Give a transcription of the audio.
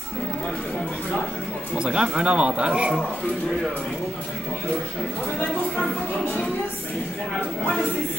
Bon, c'est quand même un avantage, ça.